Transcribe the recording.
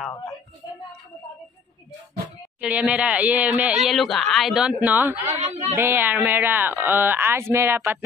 होगा। के लिए मेरा ये लोग, I don't know, they are मेरा, आज मेरा पार्टनर।